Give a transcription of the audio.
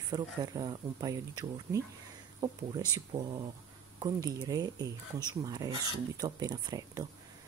Per un paio di giorni, oppure si può condire e consumare subito appena freddo.